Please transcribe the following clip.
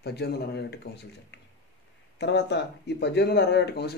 1861 council చట్టం. తర్వాత ఈ 1861 కౌన్సిల్